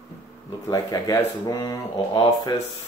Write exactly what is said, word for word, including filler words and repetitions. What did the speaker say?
Look like a guest room or office.